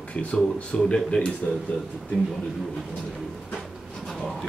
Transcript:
Okay, so that is the thing you want to do or you don't want to do. Oh,